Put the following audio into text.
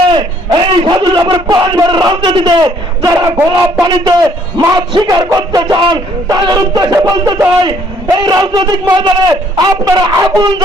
এই সাদুল্লাপুর পলাশবাড়ির রাজনীতিতে যারা গোলাপ পানিতে মাছ শিকার করতে চান, তাদের উদ্দেশ্যে বলতে চাই, এই রাজনৈতিক ময়দানে আপনারা আগুন।